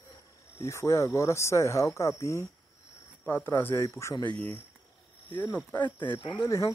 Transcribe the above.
E foi agora serrar o capim para trazer aí pro chameguinho. E ele não perde tempo. Onde ele vê um